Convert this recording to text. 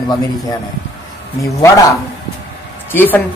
വന്നിരിക്കുകയാണ്. നീ വാടാ സ്റ്റീഫൻ.